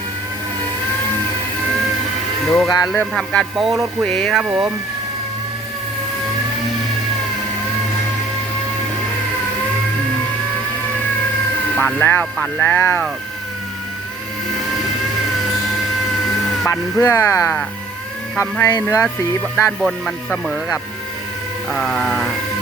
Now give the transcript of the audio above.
ดูการเริ่มทำการโป้รถคุยเอครับผม ปั่นแล้วปั่นแล้ว ปั่นเพื่อ ทำให้เนื้อสีด้านบนมันเสมอกับ